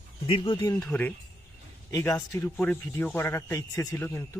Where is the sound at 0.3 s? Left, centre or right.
Left.